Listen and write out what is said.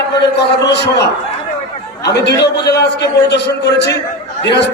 আপনাদের কথাগুলো শোনা। আমি দুটো উপজেলা আজকে পরিদর্শন করেছি, দিনাজপুর।